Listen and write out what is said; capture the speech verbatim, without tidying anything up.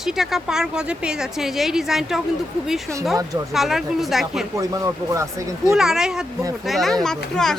আশি টাকা পার গজে পেয়ে যাচ্ছেন। এই যে এই ডিজাইনটাও কিন্তু খুবই সুন্দর, কালারগুলো দেখেন। পরিমাণ অল্প করে আছে কিন্তু। ফুল আড়াই হাত বহর, তাই না? মাত্র।